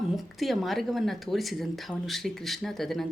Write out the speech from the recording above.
ಮುಕ್ತಿಯ ಮಾರ್ಗವನ್ನು ತೋರಿಸಿದಂಥವನು ಶ್ರೀಕೃಷ್ಣ. ತದನಂತರ.